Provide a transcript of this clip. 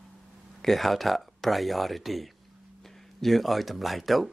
គេហៅថា priority យើងឲ្យតម្លៃទៅ។